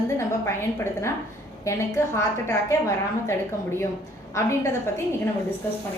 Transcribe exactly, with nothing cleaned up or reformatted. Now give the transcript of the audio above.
வந்து நம்ம பயன்படுத்தினா எனக்கு ஹார்ட் அட்டாக்கே வராமல் தடுக்க முடியும் அப்படின்றத பற்றி இன்றைக்கி நம்ம டிஸ்கஸ் பண்ணி.